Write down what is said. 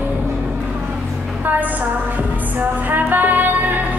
I saw a piece of heaven.